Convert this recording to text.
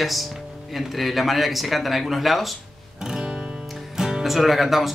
Entre la manera que se canta en algunos lados. Nosotros la cantamos.